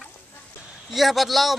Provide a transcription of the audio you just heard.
यह बदलाव।